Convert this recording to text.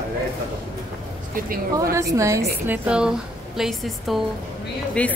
It's a good thing we're Oh, that's walking 'cause nice. Little places to visit.